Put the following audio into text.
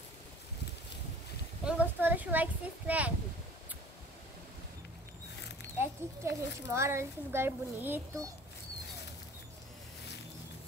Quem gostou, deixa o like e se inscreve. É aqui que a gente mora, olha que lugar bonito.